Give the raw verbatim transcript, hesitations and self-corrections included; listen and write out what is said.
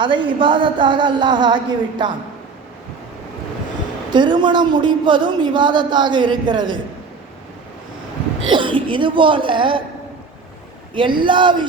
அதை இபாதத்தாக அல்லாஹ் ஆக்கிவிட்டான். திருமணம் முடிப்பதும் இபாதத்தாக இருக்கிறது. இதுபோல எல்லா.